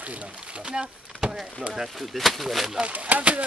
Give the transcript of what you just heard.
No. No. Okay. No, that two, this two and then. Okay, I'll do.